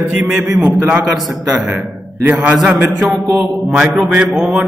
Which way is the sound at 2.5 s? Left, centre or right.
Centre.